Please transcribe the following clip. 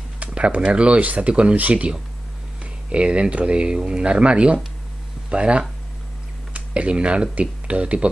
Para ponerlo estático en un sitio, dentro de un armario, para eliminar todo tipo.